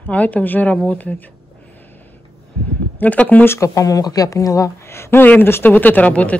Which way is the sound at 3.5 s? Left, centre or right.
Left.